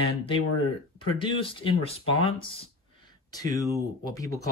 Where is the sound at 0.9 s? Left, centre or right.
Centre.